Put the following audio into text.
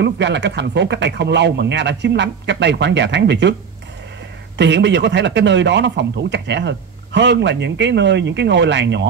Lugansk là cái thành phố cách đây không lâu mà Nga đã chiếm lánh cách đây khoảng vài tháng về trước. Thì hiện bây giờ có thể là cái nơi đó nó phòng thủ chặt chẽ hơn hơn là những cái nơi, những cái ngôi làng nhỏ.